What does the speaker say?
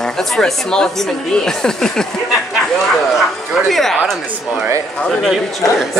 That's for a small human being. Yo, the Jordan, the bottom is small, right? How did I beat you here?